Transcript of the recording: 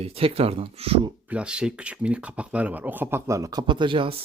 Tekrardan şu plastik küçük minik kapakları var. O kapaklarla kapatacağız.